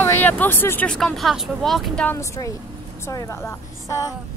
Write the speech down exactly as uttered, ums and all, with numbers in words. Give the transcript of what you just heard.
Sorry, a bus has just gone past. We're walking down the street. Sorry about that. Uh,